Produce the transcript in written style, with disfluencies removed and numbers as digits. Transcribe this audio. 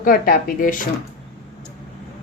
Cut આપી દેશું.